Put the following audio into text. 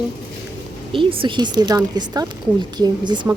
І сухі сніданки стат кульки зі смаком.